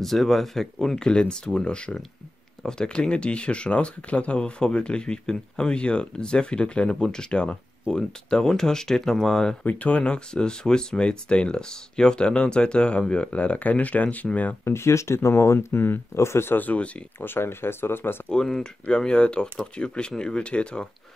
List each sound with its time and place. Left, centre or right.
0.0 s speech: centre
9.7 s speech: left
14.6 s speech: left
16.5 s speech: left
17.2 s speech: left
18.3 s speech: centre